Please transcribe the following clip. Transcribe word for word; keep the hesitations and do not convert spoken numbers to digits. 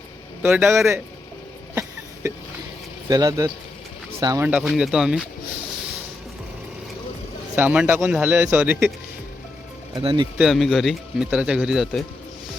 तोंडा रे. चला तर सामान टाकून घेतो आम्ही. सामान टाकून झालं आहे, सॉरी. आता निघतोय आम्ही घरी, मित्राच्या घरी जातोय.